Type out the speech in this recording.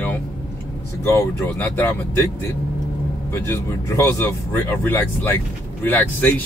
Cigar withdrawals. Not that I'm addicted, but just withdrawals of relaxation.